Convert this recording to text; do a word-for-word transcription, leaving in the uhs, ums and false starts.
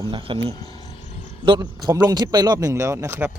นะคันนี้ ผมลงคลิปไปรอบหนึ่งแล้วนะครับ